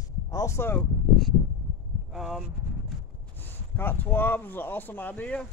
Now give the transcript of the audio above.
Also, cotton swab is an awesome idea.